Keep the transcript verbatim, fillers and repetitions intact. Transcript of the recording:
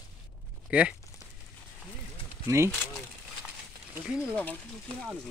Oke. Nih. Sini lah, maksudnya sini anu.